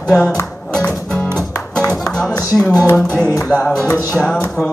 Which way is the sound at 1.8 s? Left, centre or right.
Centre.